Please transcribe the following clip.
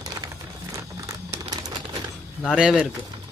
நிறையவே இருக்குது.